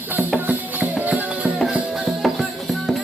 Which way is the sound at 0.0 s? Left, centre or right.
Right.